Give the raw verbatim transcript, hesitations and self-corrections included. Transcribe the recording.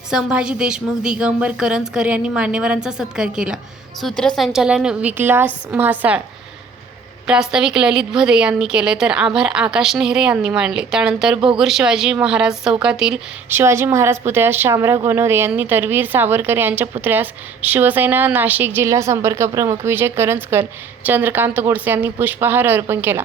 संभाजी देशमुख, दिगंबर करंजकर यांनी मान्यवरांचा सत्कार केला. सूत्रसंचालन विलास म्हासाळ, प्रास्ताविक ललित भदे यांनी केले तर आभार आकाश नेहरे यांनी मानले. त्यानंतर भगूर शिवाजी महाराज चौकातील शिवाजी महाराज पुतळ्यास शामराव गोनवरे यांनी तर वीर सावरकर यांच्या पुतळ्यास शिवसेना नाशिक जिल्हा संपर्क प्रमुख विजय करंजकर, चंद्रकांत गोडसे यांनी पुष्पहार अर्पण केला.